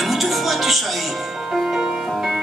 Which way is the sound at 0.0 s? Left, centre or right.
Centre.